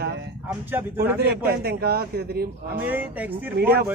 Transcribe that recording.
आमच्या भितर कोणी तरी एकट्यान तांकां कितें तरी आमी टॅक्सी मिडिया.